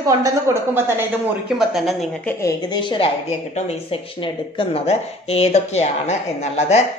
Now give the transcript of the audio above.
കൊണ്ടുവന്ന് കൊടുക്കുമ്പോൾ തന്നെ, ഇത് മുറിക്കുമ്പോൾ തന്നെ നിങ്ങൾക്ക് ഏകദേശം ഒരു ഐഡിയ കിട്ടും ഈ സെക്ഷൻ എടുക്കുന്നത് ഏതൊക്കെയാണ് എന്നുള്ളത്.